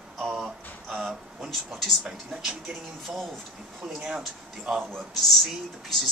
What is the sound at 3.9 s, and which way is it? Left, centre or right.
Music, centre.